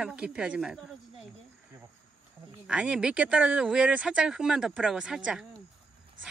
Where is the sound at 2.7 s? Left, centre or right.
Centre.